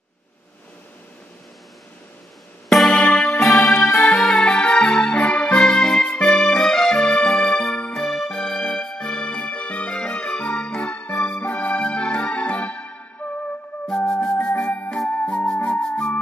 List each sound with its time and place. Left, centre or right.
2.9 s music: centre
3.8 s music: left
4.1 s music: centre
13.8 s music: centre